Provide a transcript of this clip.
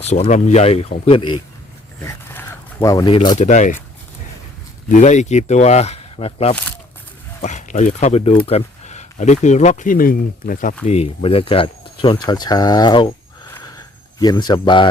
สวนลำไยของเพื่อนเอก นะ ว่าวันนี้เราจะได้ อยู่ได้อีกกี่ตัวนะครับ ไปเราจะเข้าไปดูกัน อันนี้คือล็อกที่หนึ่งนะครับ นี่บรรยากาศช่วงเช้าๆเย็นสบาย